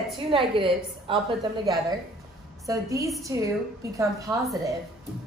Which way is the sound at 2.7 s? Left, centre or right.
Centre.